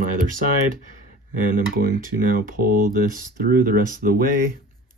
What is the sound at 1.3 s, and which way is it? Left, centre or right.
Speech, right.